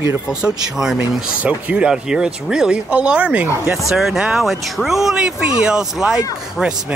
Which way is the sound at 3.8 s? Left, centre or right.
Centre.